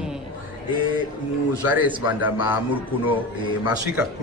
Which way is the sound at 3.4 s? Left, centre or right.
Centre.